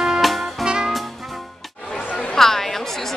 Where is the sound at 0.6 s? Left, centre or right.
Right.